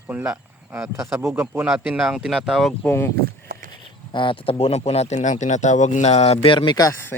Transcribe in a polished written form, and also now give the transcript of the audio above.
Punla. At sasabugan po natin ng tinatawag pong tatabunan po natin ng tinatawag na vermicast.